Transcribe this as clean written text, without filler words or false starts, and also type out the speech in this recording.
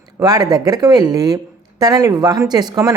వాడి దగ్గరకు వెళ్ళి తనని వివాహం చేసుకోమని.